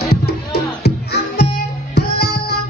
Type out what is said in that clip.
Ame belalang.